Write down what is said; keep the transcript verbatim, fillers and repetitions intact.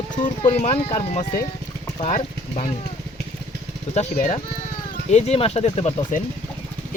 প্রচুর পরিমাণ কার্পু মাছে পার ভাঙে। তো চাষি ভাইরা, এই যে মাছটা দেখতে পারতেছেন।